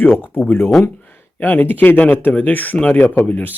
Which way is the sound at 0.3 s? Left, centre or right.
Left.